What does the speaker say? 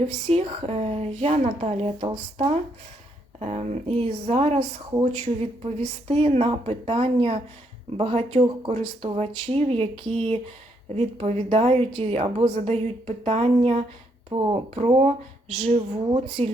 Всіх, я Наталія Толста, і зараз хочу відповісти на питання багатьох користувачів, які відповідають або задають питання про живу.